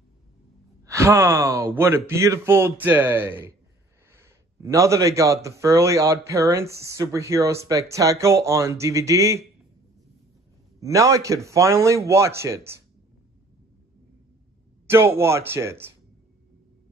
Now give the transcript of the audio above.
Oh, what a beautiful day. Now that I got the Fairly OddParents Superhero Spectacle on DVD, now I can finally watch it. Don't watch it.